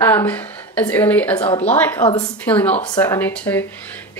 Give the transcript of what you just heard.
as early as I would like. Oh, this is peeling off, so I need to